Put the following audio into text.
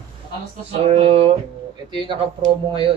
So, ito yung naka-promo ngayon.